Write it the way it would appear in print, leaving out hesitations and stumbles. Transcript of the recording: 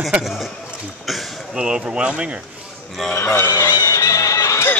A little overwhelming, or? No, not at all.